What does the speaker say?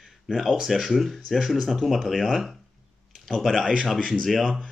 Ne, auch sehr schön, sehr schönes Naturmaterial. Auch bei der Eiche habe ich einen sehr